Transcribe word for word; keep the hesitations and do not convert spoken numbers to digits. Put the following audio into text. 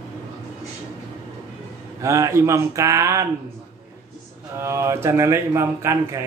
Ah, Imam Khan. Uh, channelnya Imam Khan, guys.